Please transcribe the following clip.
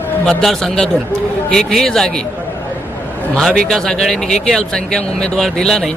मतदारसंघातून एकही जागी महाविकास आघाडीने एकही अल्पसंख्याक उमेदवार दिला नाही.